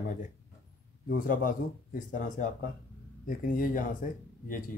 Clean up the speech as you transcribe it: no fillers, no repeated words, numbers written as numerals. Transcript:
है। दूसरा बाजू इस तरह से आपका, लेकिन ये यहाँ से ये चीज़।